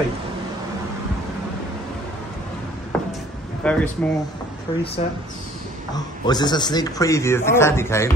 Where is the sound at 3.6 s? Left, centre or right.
Centre.